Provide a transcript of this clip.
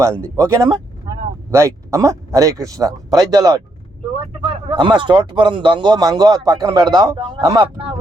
ఓకేనమ్మా? రైట్ అమ్మా, Hare Krishna, praise the lord. అమ్మ స్టోట్పురం దొంగో మంగో అది పక్కన పెడదాం అమ్మ.